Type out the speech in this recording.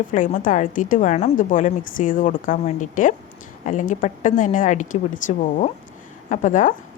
Flame താഴ്ത്തിയിട്ട് വേണം ഇതുപോലെ mix ചെയ്ത് കൊടുക്കാൻ വേണ്ടിയിട്ട്, അല്ലെങ്കിൽ പെട്ടെന്ന് തന്നെ അടുക്കി പിടിച്ച് പോവും. അപ്പോൾ ഇതാ.